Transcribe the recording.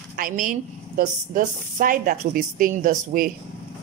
I mean the side that will be staying this way.